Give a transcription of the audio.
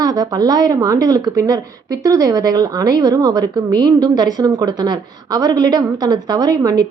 பல்லாயிரம் ஆண்டுகளுக்கு பின்னர் பித்ரு தேவதைகள் அனைவரும் அவருக்கு மீண்டும் தரிசனம் கொடுத்தனர். அவர்களிடம் தனது தவறை மன்னித்து.